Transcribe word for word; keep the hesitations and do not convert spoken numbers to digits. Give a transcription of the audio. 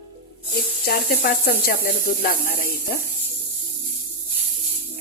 एक चार ते पाच चमचे आपल्याला दूध लागणार आहे इथं.